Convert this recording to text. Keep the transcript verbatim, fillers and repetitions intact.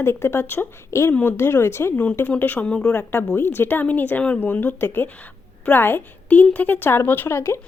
দেখতে পাচ্ছ, এর মধ্যে রয়েছে নন্টে ফন্টে সমগ্রর একটা বই, যেটা আমি নিয়েছিলাম আমার বন্ধুর থেকে প্রায় তিন থেকে চার বছর আগে।